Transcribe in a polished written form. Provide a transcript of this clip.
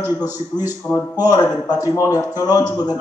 Oggi costituiscono il cuore del patrimonio archeologico della